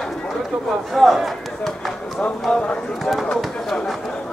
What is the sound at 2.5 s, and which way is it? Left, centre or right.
Clip-clop, centre.